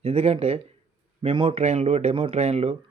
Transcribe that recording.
ఎందుకంటే మెమో ట్రైన్లు, డెమో ట్రైన్లు.